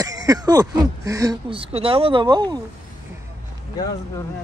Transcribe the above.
Usko naman ama. Gaz.